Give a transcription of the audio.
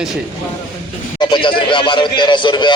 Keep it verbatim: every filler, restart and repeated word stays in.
पचास रुपया, बारह तेरह सौ रुपया.